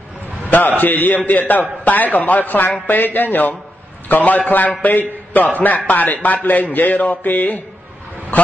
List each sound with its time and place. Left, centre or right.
0.5 s a man's voice: left